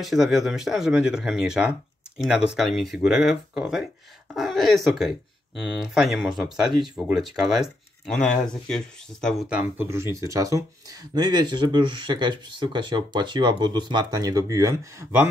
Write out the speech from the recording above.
Się zawiodłem, myślałem, że będzie trochę mniejsza. Inna do skali minifigurkowej, ale jest ok. Fajnie można obsadzić, w ogóle ciekawa jest. Ona jest z jakiegoś zestawu tam podróżnicy czasu. No i wiecie, żeby już jakaś przesyłka się opłaciła, bo do Smarta nie dobiłem. Wam.